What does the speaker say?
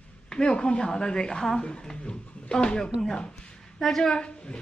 没有空调的这个哈。有空调。哦，有空调，那就是。